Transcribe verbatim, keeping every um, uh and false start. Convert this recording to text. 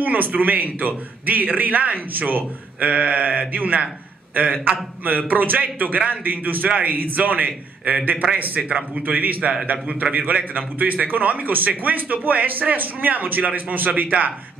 Uno strumento di rilancio eh, di un eh, a, eh, progetto grande industriale di zone eh, depresse tra un punto di vista, dal, tra virgolette, da un punto di vista economico. Se questo può essere, assumiamoci la responsabilità.